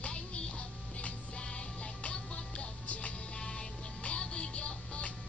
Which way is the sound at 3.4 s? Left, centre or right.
Left.